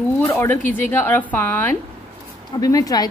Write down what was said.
ज़रूर ऑर्डर कीजिएगा। और अफान अभी मैं ट्राई।